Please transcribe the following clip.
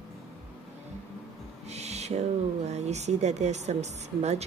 So you see that there's some smudge.